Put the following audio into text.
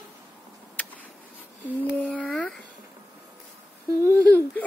Yeah.